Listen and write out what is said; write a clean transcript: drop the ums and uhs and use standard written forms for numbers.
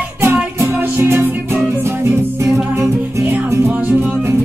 Только проще, если буду звонить с неба. Я отмажу, но так.